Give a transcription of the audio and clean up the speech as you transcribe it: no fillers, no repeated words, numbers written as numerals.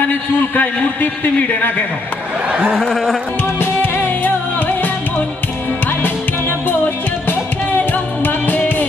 চুলকাই মূর্তি মিটে না কেন? মনে এমন আরেকজন বসে বসে রং মাখে।